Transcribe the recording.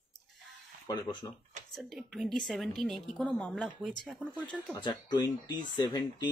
পরের প্রশ্ন। স্যার, 2017-এ কি কোনো মামলা হয়েছে এখনো পর্যন্ত? আচ্ছা, 2017।